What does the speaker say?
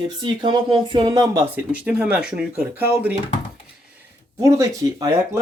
Tepsi yıkama fonksiyonundan bahsetmiştim. Hemen şunu yukarı kaldırayım. Buradaki ayaklar